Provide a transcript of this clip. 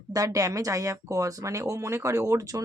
The damage I have caused. মানে ও মনে করে ওর জন্য।